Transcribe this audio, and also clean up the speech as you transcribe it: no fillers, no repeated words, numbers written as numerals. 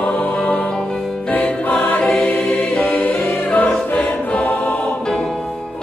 Від Марії рожденому.